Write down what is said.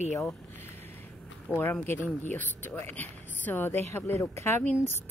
Feel, or I'm getting used to it. So they have little cabins.